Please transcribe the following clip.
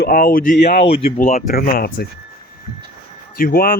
Audi і Audi була 13. Tiguan.